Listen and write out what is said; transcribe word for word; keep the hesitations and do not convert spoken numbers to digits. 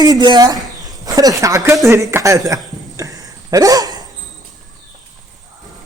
किती आहे? अरे दाखव तरी काय आता. अरे.